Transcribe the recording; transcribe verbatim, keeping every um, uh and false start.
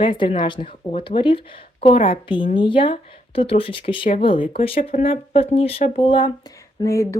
Без дренажних отворів, кора пінія, тут трошечки ще великою, щоб вона плотніша була. В неї.